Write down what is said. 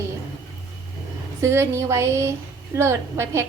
ซื้ออันนี้ไว้เลิศไว้แพ็ค